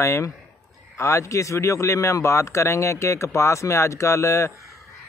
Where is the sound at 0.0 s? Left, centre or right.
Left.